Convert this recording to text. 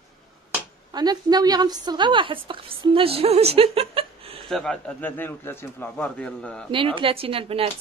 أنا كنت ناوية غنفصل غير واحد، صدق فصلنا جوج. كتاف عندنا 32 في العبار ديال 32 البنات.